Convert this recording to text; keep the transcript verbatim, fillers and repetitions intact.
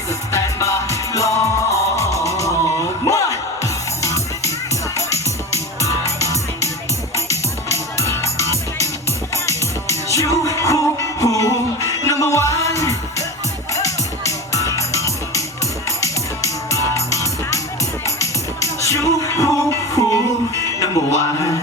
Stand by รอ มา You number one. You number one.